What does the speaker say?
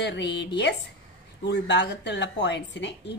Radius ഉൾഭാഗത്തുള്ള പോയിന്റ്സിനെ.